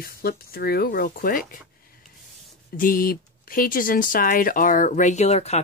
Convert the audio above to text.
Flip through real quick. The pages inside are regular copy.